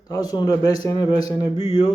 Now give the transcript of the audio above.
Daha sonra beslene beslene büyüyor.